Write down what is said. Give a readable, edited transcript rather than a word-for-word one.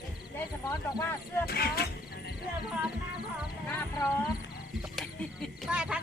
ยายสมอนบอกว่าเสื้อพร้อม เสื้อพร้อมหน้าพร้อม หน้าพร้อม ป้าทัก